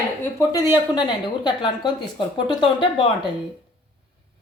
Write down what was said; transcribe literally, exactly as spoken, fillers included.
ఇవి పొట్టు తీయకుండానే అండి, ఊరికి అట్లా అనుకొని తీసుకోవాలి. పొట్టుతో ఉంటే బాగుంటాయి.